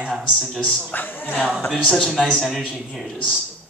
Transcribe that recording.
House, and just, you know, there's such a nice energy in here, just.